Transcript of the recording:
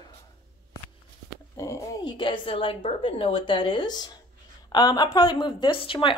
You guys that like bourbon know what that is. I'll probably move this to my